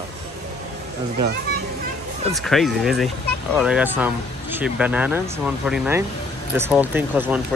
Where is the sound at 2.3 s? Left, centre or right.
Centre.